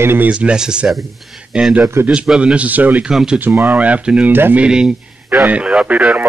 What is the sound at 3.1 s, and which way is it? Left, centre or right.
Speech, centre.